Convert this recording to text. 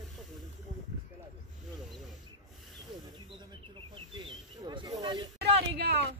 Però raga.